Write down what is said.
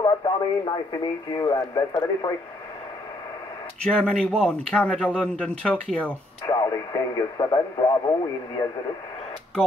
Hello, Tony. Nice to meet you, and best 73. Germany 1, Canada, London, Tokyo. Charlie Tango 7, Bravo, India Zulu.